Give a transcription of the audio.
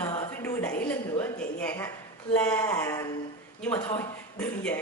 Ở phía đuôi đẩy lên nữa, nhẹ nhàng ha, plan. Nhưng mà thôi, đơn giản.